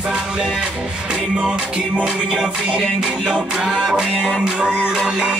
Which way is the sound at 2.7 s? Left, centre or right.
Right.